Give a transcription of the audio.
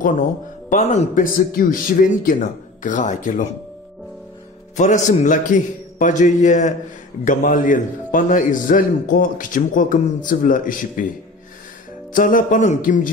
Qono panongu pesü kiu shiveni keno kügha akelo. Pharisee mi lakhi, pa je ye Gamaliel, pano Israel miqo kichimiqo kümtsü vilo ishi pi. Tsala panongu kimiji.